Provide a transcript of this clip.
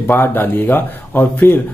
बाद डालिएगा और फिर।